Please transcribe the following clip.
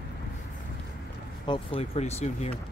Hopefully pretty soon here.